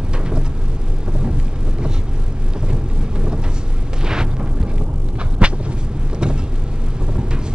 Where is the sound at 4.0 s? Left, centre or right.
Right.